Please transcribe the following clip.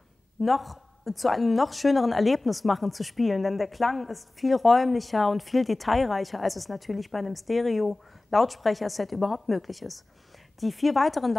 noch zu einem noch schöneren Erlebnis machen zu spielen, denn der Klang ist viel räumlicher und viel detailreicher, als es natürlich bei einem Stereo-Lautsprecherset überhaupt möglich ist. Die vier weiteren